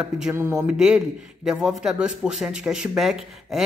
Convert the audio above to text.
Pedindo o nome dele, devolve até 2% de cashback.